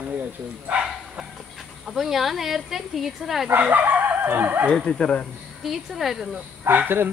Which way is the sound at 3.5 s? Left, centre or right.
Right.